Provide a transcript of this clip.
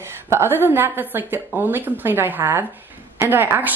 But other than that, that's like the only complaint I have. And I actually